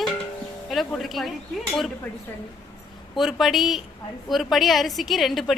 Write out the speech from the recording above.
எவ்வளோ போட்டிருக்கீங்க? ஒரு படி அரிசிக்கு 2 படி.